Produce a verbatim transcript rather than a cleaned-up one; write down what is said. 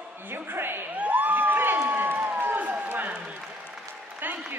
Ukraine. Ukraine, douze points. Thank you.